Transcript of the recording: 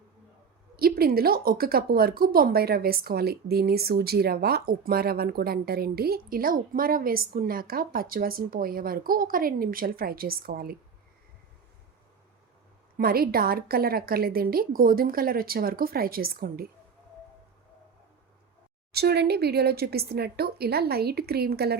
ఇప్పుడు ఇందులో ఒక కప్పు వరకు బొంబాయి రవ్వ వేసుకోవాలి. దీన్ని సూజీ రవ్వ, ఉప్మా రవ్వ అని కూడా అంటారండి. ఇలా ఉప్మా రవ్వ వేసుకున్నాక పచ్చివాసన పోయే వరకు ఒక 2 నిమిషాలు ఫ్రై చేసుకోవాలి. మరి డార్క్ కలర్ అక్కర్లేదండి, గోధుమ కలర్ వచ్చే వరకు ఫ్రై చేసుకోండి. చూడండి, వీడియోలో చూపిస్తున్నట్టు ఇలా light cream colour.